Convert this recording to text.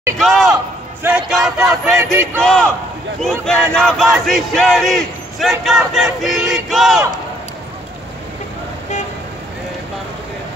Σε κάθε αφεντικό πουθενά βάζει χέρι σε κάθε θηλυκό.